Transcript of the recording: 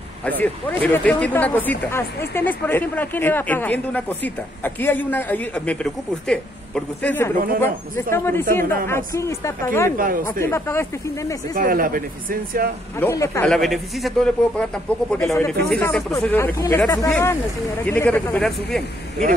Así es. Pero usted entiende una cosita. Este mes, por ejemplo, ¿a quién le va a pagar? Entiende una cosita. Aquí hay una, me preocupa usted, porque usted se preocupa. No, le estamos diciendo a quién está pagando, a quién va a pagar este fin de mes. ¿Le paga la beneficencia? No, a la beneficencia no le puedo pagar tampoco porque la beneficencia está en proceso de recuperar su bien. Tiene que recuperar su bien. Mire,